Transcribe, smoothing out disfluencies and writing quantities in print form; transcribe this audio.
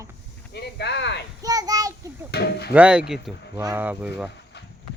ગાય કીધું. વાહ ભાઈ વાહ.